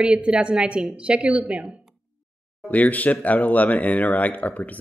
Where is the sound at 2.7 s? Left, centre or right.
Left.